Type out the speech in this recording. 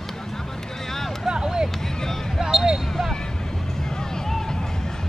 Sabar, Gio, ya. Putra, away. Putra, away. Putra.